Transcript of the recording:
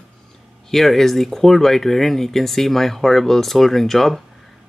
Here is the cold white variant. You can see my horrible soldering job.